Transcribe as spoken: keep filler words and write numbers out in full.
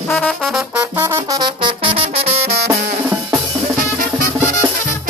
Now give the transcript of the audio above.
(no speech)